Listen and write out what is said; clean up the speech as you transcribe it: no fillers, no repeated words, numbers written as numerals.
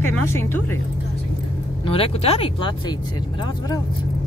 Kai mašīna tur ir? Nu, reku, te arī placīts ir. Brauc, brauc.